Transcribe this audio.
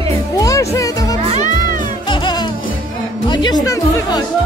Боже, это вообще... А где ж танцевать?